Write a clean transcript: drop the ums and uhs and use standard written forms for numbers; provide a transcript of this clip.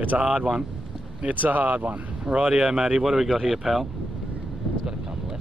It's a hard one. It's a hard one. Rightio, Matty, what do we got here, pal? It's got to come left.